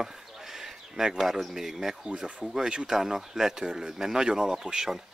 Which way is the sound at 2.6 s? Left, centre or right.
Centre.